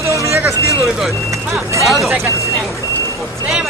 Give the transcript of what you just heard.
Mi njega skinuli dolje. Čekaj, nemoj.